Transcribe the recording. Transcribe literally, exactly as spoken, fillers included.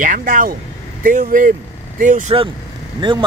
Giảm đau, tiêu viêm, tiêu sưng. Nếu mà.